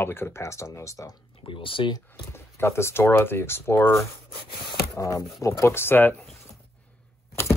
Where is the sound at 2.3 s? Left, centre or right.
Left.